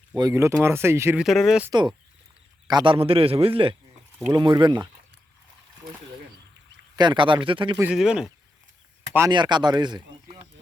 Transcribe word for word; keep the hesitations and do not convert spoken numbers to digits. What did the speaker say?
ওইগুলো তোমার হচ্ছে ইসের ভিতরে রয়েছে তো, কাদার মধ্যে রয়েছে, বুঝলে? ওগুলো মরবেন না। কেন, কাদার ভিতরে থাকলে পুষে দিবে না? পানি আর কাদা রয়েছে।